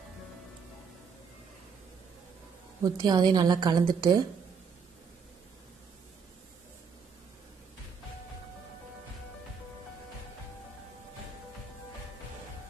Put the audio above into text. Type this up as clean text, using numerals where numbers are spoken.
ஊற்றி அதையும் நல்லா கலந்துட்டு.